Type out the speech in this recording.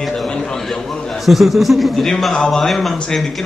The Man from Jonggol nggak ada. Jadi memang awalnya memang saya bikin.